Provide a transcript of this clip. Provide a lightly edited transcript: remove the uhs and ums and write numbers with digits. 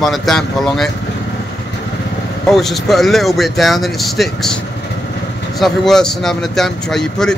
Run a damp along it. I always just put a little bit down, then it sticks. It's nothing worse than having a damp tray. You put it